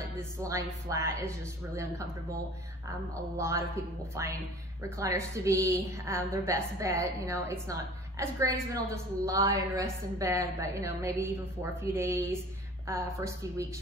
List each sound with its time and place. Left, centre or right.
0.2 s a woman's voice: centre
3.3 s a woman's voice: centre